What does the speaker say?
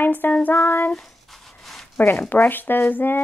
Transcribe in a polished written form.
Rhinestones on. We're gonna brush those in.